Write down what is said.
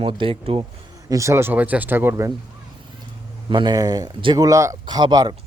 মধ্যে একটু ইনশাল্লাহ সবাই চেষ্টা করবেন, মানে যেগুলা খাবার।